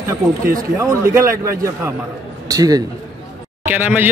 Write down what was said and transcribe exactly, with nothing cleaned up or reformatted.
Court case किया और legal adviser था हमारा। ठीक है जी। क्या नाम है जी?